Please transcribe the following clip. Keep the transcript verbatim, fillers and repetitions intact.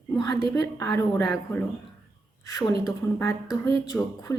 মহাদেবের আরও রাগ হলো। শনি তখন বাধ্য হয়ে চোখ খুলে।